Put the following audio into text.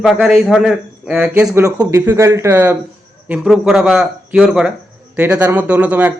পাকার এই ধরনের কেসগুলো খুব ডিফিকাল্ট ইমপ্রুভ করা বা কিওর করা, তো এটা তার মধ্যে অন্যতম একটা।